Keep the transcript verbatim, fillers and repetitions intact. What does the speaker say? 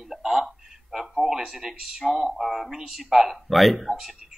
Un pour les élections euh, municipales. Ouais. Donc c'était